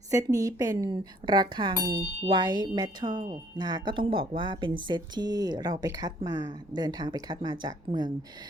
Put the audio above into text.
เซตนี้เป็นระฆัง White Metal นะคะก็ต้องบอกว่าเป็นเซตที่เราไปคัดมาเดินทางไปคัดมาจากเมือง